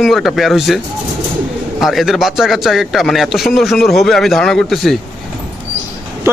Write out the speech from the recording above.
সুন্দর একটা পেয়ার হয়েছে। আর এদের বাচ্চা কাচ্চা একটা মানে এত সুন্দর সুন্দর হবে আমি ধারণা করতেছি। তো।